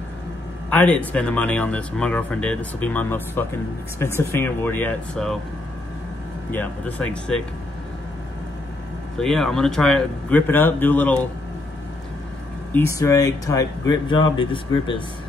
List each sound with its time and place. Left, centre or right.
0.7 s speech: centre
6.5 s speech: centre
9.1 s speech: centre
12.7 s speech: centre